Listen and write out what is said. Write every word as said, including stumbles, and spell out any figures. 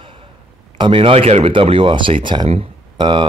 I mean, I get it with W R C ten. Uh,